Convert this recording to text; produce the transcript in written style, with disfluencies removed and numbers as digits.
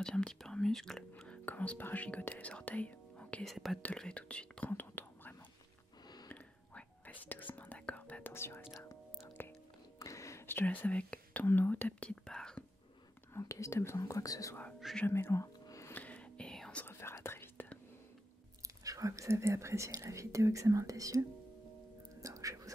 Un petit peu en muscle. Commence par gigoter les orteils. Ok, c'est pas de te lever tout de suite, prends ton temps, vraiment. Ouais, vas-y doucement, d'accord, fais attention à ça. Ok. Je te laisse avec ton eau, ta petite barre. Ok, si t'as besoin de quoi que ce soit, je suis jamais loin. Et on se reverra très vite. Je crois que vous avez apprécié la vidéo examen des yeux. Donc je vous